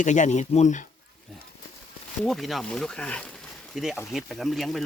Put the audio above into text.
ก็ย่านเห็ดมุ่น โอ้ พี่น้อง มือลูกค้า สิได้เอาเห็ดไปลำเลียงไป